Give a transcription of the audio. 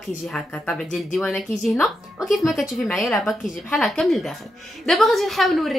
كيجي هكا، الطابع ديال الديوانه كيجي هنا، وكيف ما كتشوفي معايا la bague كيجي بحال هكا من الداخل. دابا غادي نحاول نوري.